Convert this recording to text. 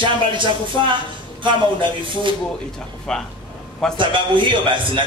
Shamba litakufaa, kama una mifugo itakufaa. Kwa sababu hiyo basi.